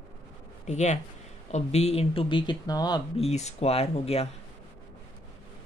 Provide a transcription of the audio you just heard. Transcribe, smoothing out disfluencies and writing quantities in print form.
ठीक है। और b into B कितना हुआ, b square हो गया।